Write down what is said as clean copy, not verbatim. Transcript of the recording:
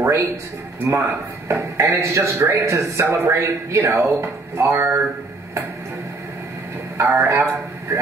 Great month. And it's just great to celebrate, you know, our